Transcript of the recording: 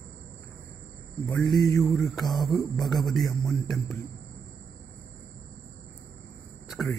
Valliyoorkavu Bhagavathi Amman temple. It's great.